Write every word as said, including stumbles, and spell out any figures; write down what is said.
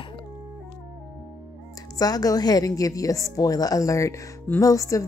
So I'll go ahead and give you a spoiler alert. Most of